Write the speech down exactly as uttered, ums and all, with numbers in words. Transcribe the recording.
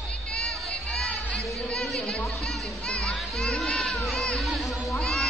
Jada Lee of Washington to mat two. Jada Lee of Washington.